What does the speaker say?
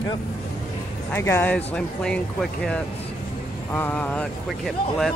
Yep. Hi guys, I'm playing Quick Hits. Quick Hit Blitz.